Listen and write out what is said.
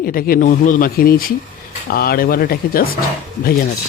এটাকে নুন হলুদ মাখিয়ে নিয়েছি, আর এবার এটাকে জাস্ট ভেজে নেব।